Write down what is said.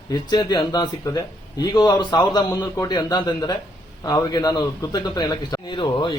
ಹೆಚ್ಚಿನ ರೀತಿಯ ಅನುದಾನ ಸಿಗ್ತದೆ. ಈಗ ಅವರು 1300 ಕೋಟಿ ಅನುದಾನ ತಂದರೆ ಅವರಿಗೆ ನಾನು ಕೃತಜ್ಞತೆ ಹೇಳಕ್ಕೆ ಇಷ್ಟ. ನೀರು.